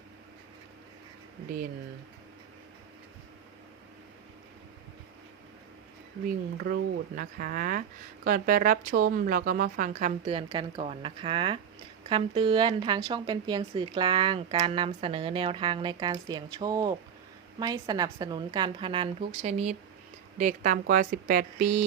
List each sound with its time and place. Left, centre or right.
6.2 s a woman's voice: right